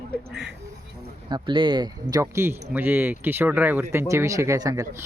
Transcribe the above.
आपले जॉकी म्हणजे किशोर ड्रायव्हर, त्यांच्याविषयी काय सांगाल?